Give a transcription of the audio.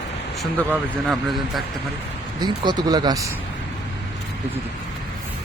সুন্দরভাবে যেন আমরা যেন থাকতে পারি। দেখুন কতগুলা গাছ।